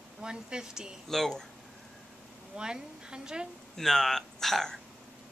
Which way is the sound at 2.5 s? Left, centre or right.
Centre.